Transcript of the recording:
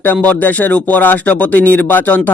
September দেশের উপরাষ্ট্রপতি নির্বাচন।